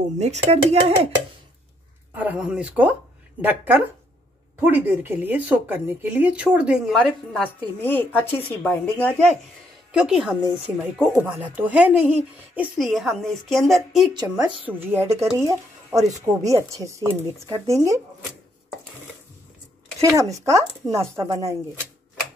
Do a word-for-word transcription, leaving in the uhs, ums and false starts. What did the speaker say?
Mix कर दिया है और अब हम इसको ढककर थोड़ी देर के लिए सोक करने के लिए छोड़ देंगे। हमारे नाश्ते में अच्छी सी बाइंडिंग आ जाए, क्योंकि हमने इस सेवई को उबाला तो है नहीं, इसलिए हमने इसके अंदर एक चम्मच सूजी ऐड करी है और इसको भी अच्छे से मिक्स कर देंगे। फिर हम इसका नाश्ता बनाएंगे।